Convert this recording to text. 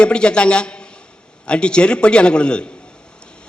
எப்படி செத்தாங்க? அடி செருப்படி எனக்கு விழுந்தது.